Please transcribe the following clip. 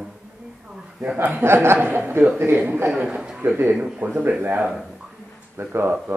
เกือบจะเห็นผลสำเร็จแล้ว แล้วก็